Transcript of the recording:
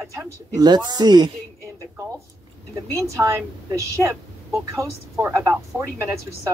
Let's see. In the Gulf. In the meantime, the ship will coast for about 40 minutes or so.